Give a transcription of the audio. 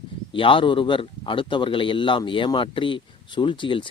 யார் ஒருவர் அடுத்தவர்களை எல்லாம் ஏமாற்றி சூழ்ச்சியில்.